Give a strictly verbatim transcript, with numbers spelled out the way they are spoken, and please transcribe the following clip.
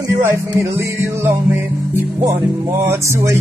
Be right for me to leave you lonely if you wanted more. Two A.